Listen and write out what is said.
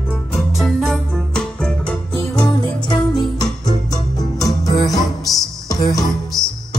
To know, you only tell me. Perhaps, perhaps.